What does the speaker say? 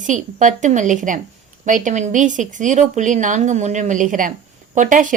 C 10 milligram, vitamin B6 0.43 milligram, potassium.